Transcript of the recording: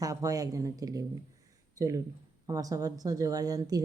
সাপ হয়, একজন হচ্ছে লেবু। চলুন, আমার সবার সব জোগাড় যন্ত্রী।